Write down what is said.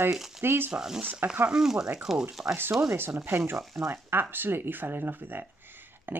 So these ones, I can't remember what they're called, but I saw this on a pen drop and I absolutely fell in love with it. And